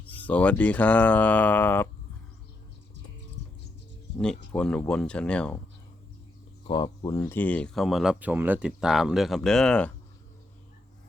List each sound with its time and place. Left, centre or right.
0.0 s speech: centre
3.4 s patter: right
4.2 s speech: centre
6.7 s speech: centre